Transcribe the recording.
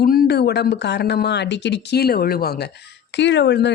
குண்டு உடம்பு காரணமாக அடிக்கடி கீழே விழுவாங்க. கீழே விழுந்தா.